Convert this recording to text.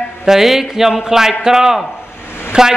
តែខ្ញុំខ្លាចក្រខ្លាច។